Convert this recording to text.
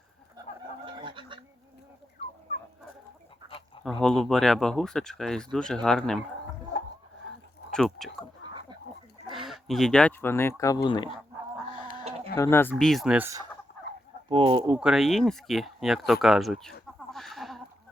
Голуборяба гусочка із дуже гарним чубчиком. Їдять вони кавуни. У нас бізнес по-українськи, як то кажуть.